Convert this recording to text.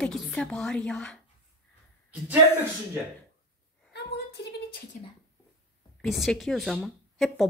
De gitse bari ya. Gideceğim mi küsünce? Ben bunun tribini çekemem. Biz çekiyoruz ama. Hep.